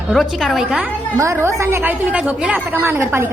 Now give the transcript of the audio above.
रोजची कारवाई का? मग रोज संध्याकाळी तुम्ही काय झोपलेला असता का महानगरपालिका?